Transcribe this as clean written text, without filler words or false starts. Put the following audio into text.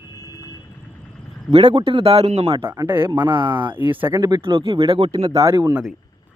విడగొట్టిన దారి ఉందన్నమాట. అంటే మన ఈ సెకండ్ బిట్లోకి విడగొట్టిన దారి ఉన్నది.